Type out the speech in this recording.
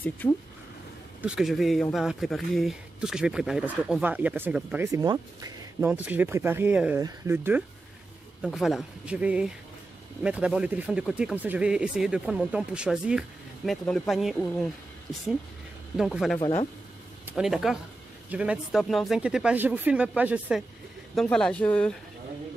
C'est tout. Tout ce que je vais, on va préparer, tout ce que je vais préparer, parce qu'il y a personne qui va préparer, c'est moi. Donc, tout ce que je vais préparer le 2. Donc voilà, je vais mettre d'abord le téléphone de côté, comme ça je vais essayer de prendre mon temps pour choisir, mettre dans le panier ou ici. Donc voilà, voilà. On est d'accord? Je vais mettre stop. Non, vous inquiétez pas, je vous filme pas, je sais. Donc voilà, je...